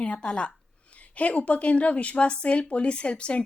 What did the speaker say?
घेण्यात आला. हे उपकेंद्र विश्वास sale police help centre.